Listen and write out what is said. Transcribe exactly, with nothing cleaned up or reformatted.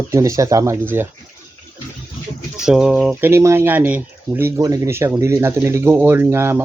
Yun siya, tama gyud siya. So kini mga ingani, muligo na gyud siya kung dili nato niligoon nga.